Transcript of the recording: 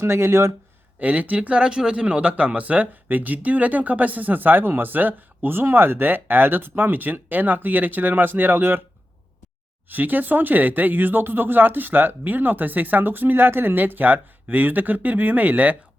Geliyor. Elektrikli araç üretimine odaklanması ve ciddi üretim kapasitesine sahip olması uzun vadede elde tutmam için en haklı gerekçelerim arasında yer alıyor. Şirket son çeyrekte %39 artışla 1.89 milyar TL net kar ve %41 büyüme ile